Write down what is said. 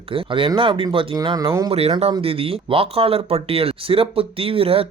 அது என்ன அப்படின்னு பார்த்தீங்கன்னா, நவம்பர் 2ஆம் தேதி வாக்காளர் பட்டியல் சிறப்பு தீவிர